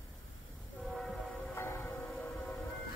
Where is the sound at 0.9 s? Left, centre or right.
Centre.